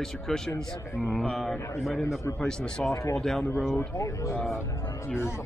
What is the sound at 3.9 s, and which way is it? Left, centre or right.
Speech, left.